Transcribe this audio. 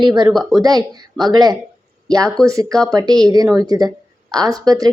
ಬರುವ ಉದಯ್, ಮಗಳೇ, ಯಾಕೋ ಸಿಕ್ಕಾಪಟ್ಟೆ ಎದೆ ನೋಯ್ತಿದೆ, ಆಸ್ಪತ್ರೆಗೆ.